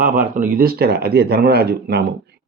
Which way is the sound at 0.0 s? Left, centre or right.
Right.